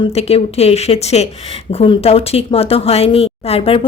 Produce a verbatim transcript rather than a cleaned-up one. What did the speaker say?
থেকে উঠে এসেছে, ঘুমটাও ঠিক মতো হয়নি। বারবার।